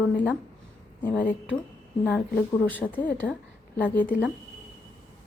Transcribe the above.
নিলাম। এবার একটু নারকেলের গুঁড়োর সাথে এটা লাগিয়ে দিলাম।